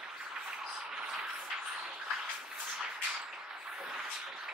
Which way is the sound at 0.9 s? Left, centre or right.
Centre.